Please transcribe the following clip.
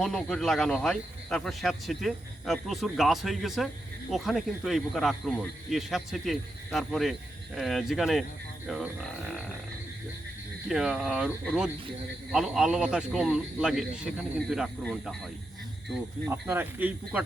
ঘন করে লাগানো হয়, তারপর স্যাঁতসেঁতে প্রচুর গাছ হয়ে গেছে, ওখানে কিন্তু এই পোকার আক্রমণ। এই স্যাঁতসেঁতে, তারপরে যেখানে রোদ আলো বাতাস কম লাগে সেখানে কিন্তু এর আক্রমণটা হয়। তো আপনারা এই পোকাটা।